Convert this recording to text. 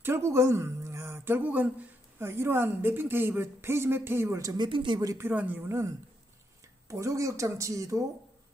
결국은 이러한 mapping table, page map table, 즉 mapping table이 필요한 이유는 보조기억 장치도